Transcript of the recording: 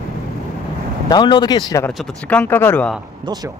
ダウンロード形式だからちょっと時間かかるわ。どうしよう。